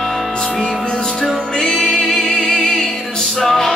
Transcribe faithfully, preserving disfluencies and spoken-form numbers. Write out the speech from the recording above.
'Cause we will still need a song.